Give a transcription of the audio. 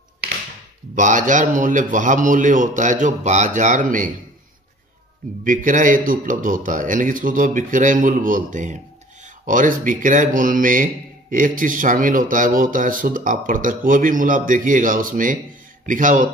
बाजार मूल्य वह मूल्य होता है जो बाजार में विक्रय हेतु उपलब्ध होता है, यानी कि इसको तो विक्रय मूल्य बोलते हैं। और इस विक्रय मूल्य में एक चीज शामिल होता है, वो होता है शुद्ध अप्रत्यक्ष। कोई भी मूल्य आप देखिएगा उसमें लिखा।